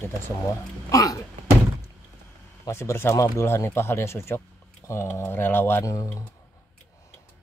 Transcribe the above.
Kita semua masih bersama Abdul Hanifah alias Ucok, relawan.